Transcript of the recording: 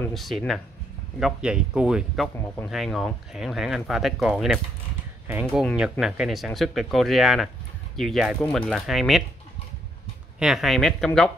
Xịn nè, gốc dày cui, gốc 1/2 ngọn, hãng hãng Alpha Teco như nè, hãng của Nhật nè, cây này sản xuất tại Korea nè. Chiều dài của mình là 2 m ha, 2 m cắm gốc.